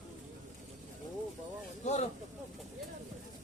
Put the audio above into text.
Skor.